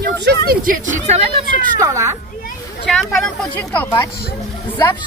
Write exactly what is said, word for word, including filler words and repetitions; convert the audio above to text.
Wszystkich dzieci, całego przedszkola chciałam panom podziękować za